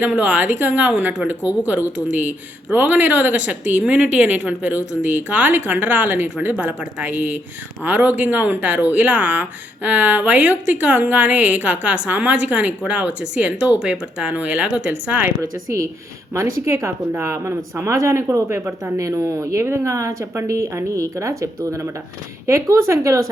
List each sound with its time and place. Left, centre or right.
0.2 s speech: right
15.4 s a woman's voice: right